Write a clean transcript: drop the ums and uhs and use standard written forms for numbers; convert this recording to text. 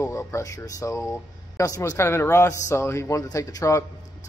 Oil pressure. So customer was kind of in a rush, so he wanted to take the truck.